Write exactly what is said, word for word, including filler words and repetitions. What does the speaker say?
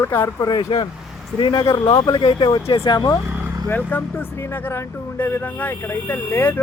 Corporation. Srinagar లోపలికి అయితే వచ్చేసాము. Welcome to Srinagar అంటూ ఉండే విధంగా ఇక్కడైతే లేదు.